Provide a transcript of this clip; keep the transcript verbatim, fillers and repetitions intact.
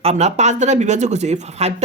আমরা পাঁচ দ্বারা বিভাজ্য করছি, এই ফাইভটা।